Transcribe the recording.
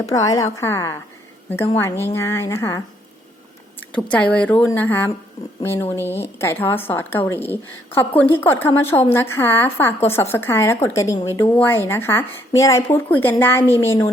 ยบร้อยแล้วค่ะมื้อกลางวันง่าย ๆนะคะ ถูกใจวัยรุ่นนะคะ เมนูนี้ไก่ทอดซอสเกาหลี ขอบคุณที่กดเข้ามาชมนะคะ ฝากกด subscribe และกดกระดิ่งไว้ด้วยนะคะ มีอะไรพูดคุยกันได้มีเมนู